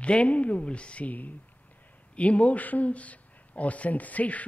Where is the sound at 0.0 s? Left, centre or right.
Left.